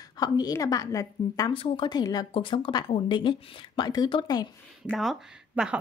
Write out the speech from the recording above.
Họ nghĩ là bạn là tám xu, có thể là cuộc sống của bạn ổn định ấy, mọi thứ tốt đẹp đó, và họ.